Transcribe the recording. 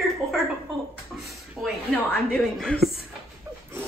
You're horrible. Wait, no, I'm doing this.